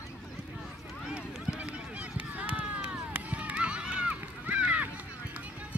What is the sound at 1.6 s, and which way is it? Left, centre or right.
Run, centre.